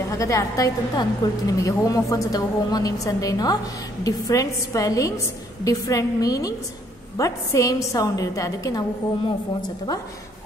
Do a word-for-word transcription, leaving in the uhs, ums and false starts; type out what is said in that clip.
ಹಾಗಾದರೆ ಅರ್ಥ ಆಯ್ತು ಅಂತ ಅಂದ್ಕೊಳ್ತೀನಿ ನಿಮಗೆ. ಹೋಮೋಫೋನ್ಸ್ ಅಥವಾ ಹೋಮೋನಿಮ್ಸ್ ಅಂದ್ರೇನು? Different spellings, different meanings, but same sound ಇರುತ್ತೆ. ಅದಕ್ಕೆ ನಾವು ಹೋಮೋಫೋನ್ಸ್ ಅಥವಾ.